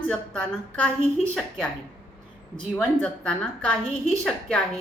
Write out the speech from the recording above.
जगताना काहीही शक्य आहे. जीवन जगताना काहीही शक्य आहे.